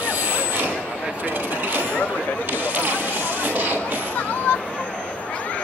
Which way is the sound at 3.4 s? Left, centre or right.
Right.